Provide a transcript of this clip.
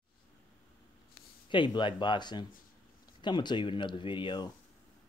K Black Boxing, coming to you with another video.